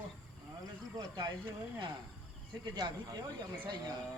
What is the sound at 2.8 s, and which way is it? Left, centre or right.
Speech, right.